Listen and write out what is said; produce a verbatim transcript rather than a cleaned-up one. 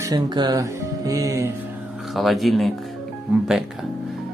Машинка и холодильник Бека.